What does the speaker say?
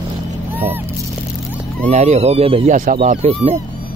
हाँ, किनारे हो गए भैया सब ऑफिस में।